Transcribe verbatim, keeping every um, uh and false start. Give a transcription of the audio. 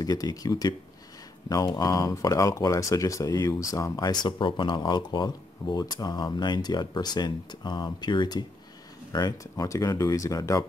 To get a Q-tip. Now um, for the alcohol, I suggest that you use um, isopropanol alcohol, about um, ninety odd percent um, purity, right? And what you're gonna do is you're gonna dab